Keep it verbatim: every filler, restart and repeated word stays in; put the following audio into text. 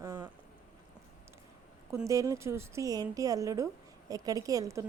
కుందేలును చూస్తూ, ఏంటి అల్లుడూ, ఎక్కడికి వెళ్తున్నావు?